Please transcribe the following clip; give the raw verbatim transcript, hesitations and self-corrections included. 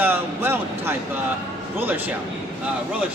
Uh, weld type uh, roller shell. Uh, roller.